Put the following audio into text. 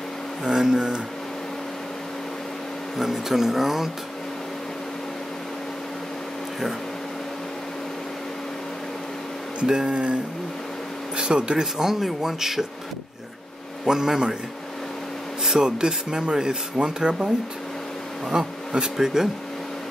And let me turn around here. Then, so there is only one chip here, one memory. So this memory is 1 terabyte. Wow, that's pretty good.